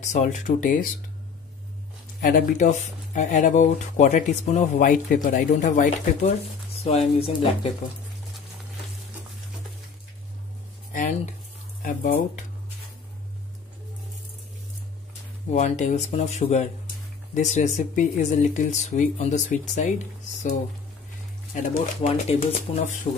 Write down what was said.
Salt to taste. Add about quarter teaspoon of white pepper. I don't have white pepper, so I am using black pepper. And about 1 tablespoon of sugar. This recipe is a little sweet on the sweet side, so add about 1 tablespoon of sugar.